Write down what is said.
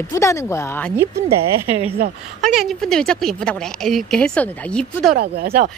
예쁘다는 거야. 안 이쁜데. 그래서 아니 안 이쁜데 왜 자꾸 예쁘다고 그래? 이렇게 했었는데 이쁘더라고요. 그래서.